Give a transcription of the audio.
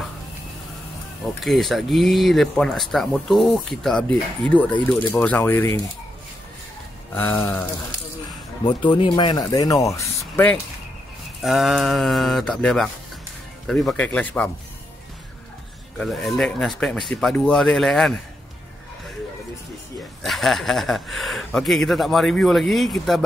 Okey, satgi depa nak start motor, kita update hidup tak hidup depa pasang wiring. Motor ni main nak dyno. Spek tak boleh bang. Tapi pakai clutch pump. Kalau elek dengan spek mesti padu lah dia elek kan. Okey, kita tak mau review lagi. Kita